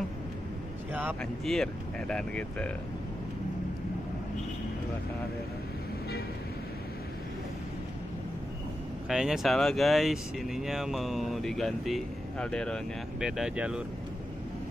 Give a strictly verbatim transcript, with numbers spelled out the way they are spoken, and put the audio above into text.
Siap. Anjir, edan gitu. Belakang Alderon. Kayaknya salah guys, ininya mau diganti Alderonnya, beda jalur.